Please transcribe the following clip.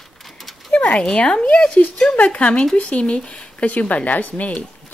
Here I am. Yes, it's Jumba coming to see me because Jumba loves me.